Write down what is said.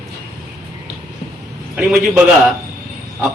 आणि म्हणजे बघा.